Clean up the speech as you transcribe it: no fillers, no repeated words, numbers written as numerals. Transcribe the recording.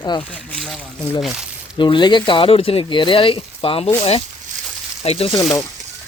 ആ, ബംഗ്ലാവാണ്. ഇത് ഉള്ളിലേക്ക് കാട് പിടിച്ചിട്ട് കയറിയാൽ പാമ്പും ഐറ്റംസ് ഒക്കെ ഉണ്ടാവും.